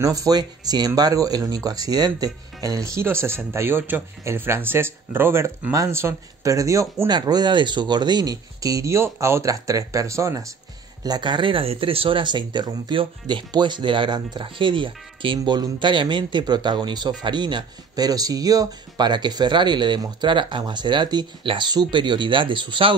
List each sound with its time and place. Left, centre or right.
0.0 s speech: right
7.1 s speech: right
11.1 s speech: right
20.2 s speech: right